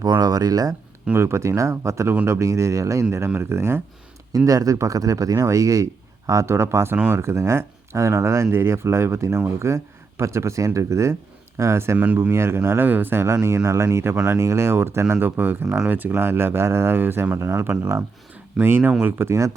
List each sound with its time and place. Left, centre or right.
0.2 s speech: right
1.1 s speech: right
4.3 s speech: right
11.9 s speech: centre
12.3 s speech: right